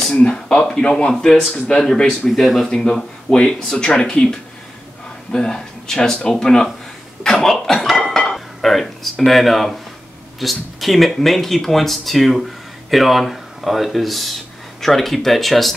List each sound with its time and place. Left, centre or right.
0.2 s speech: centre
2.7 s speech: centre
7.2 s a sound: centre
9.2 s speech: centre